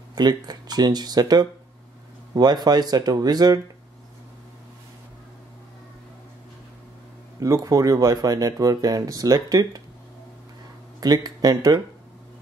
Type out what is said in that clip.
Click Change Setup, Wi-Fi Setup Wizard. Look for your Wi-Fi network and select it. Click Enter.